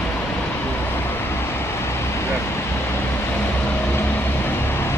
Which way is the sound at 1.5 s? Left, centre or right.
Left.